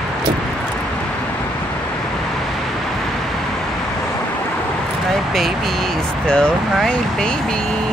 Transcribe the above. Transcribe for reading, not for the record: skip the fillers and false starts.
My baby is still my baby.